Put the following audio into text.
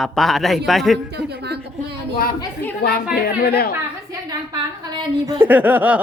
ปลาได้ไป เจ้าอย่าวางกับแม่นี่ วางแผนไว้แล้ว ปากมันเสียงดังปากมันก็แลหนีเบิด